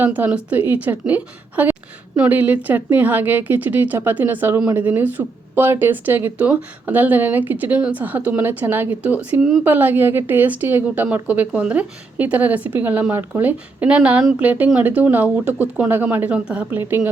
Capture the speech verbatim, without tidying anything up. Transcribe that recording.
ಅಂತ ಅನ್ನಿಸ್ತು ಈ ಚಟ್ನಿ. ಹಾಗೆ ನೋಡಿ, ಇಲ್ಲಿ ಚಟ್ನಿ ಹಾಗೆ ಕಿಚಡಿ ಚಪಾತಿನ ಸರ್ವ್ ಮಾಡಿದ್ದೀನಿ. ಸೂಪರ್ ಟೇಸ್ಟಿಯಾಗಿತ್ತು. ಅದಲ್ಲದೆ ಕಿಚಡಿ ಸಹ ತುಂಬಾ ಚೆನ್ನಾಗಿತ್ತು. ಸಿಂಪಲ್ಲಾಗಿ ಹಾಗೆ ಟೇಸ್ಟಿಯಾಗಿ ಊಟ ಮಾಡ್ಕೋಬೇಕು ಅಂದರೆ ಈ ಥರ ರೆಸಿಪಿಗಳನ್ನ ಮಾಡ್ಕೊಳ್ಳಿ. ಇನ್ನು ನಾನು ಪ್ಲೇಟಿಂಗ್ ಮಾಡಿದ್ದು ನಾವು ಊಟಕ್ಕೆ ಕೂತ್ಕೊಂಡಾಗ ಮಾಡಿರುವಂತಹ ಪ್ಲೇಟಿಂಗ್.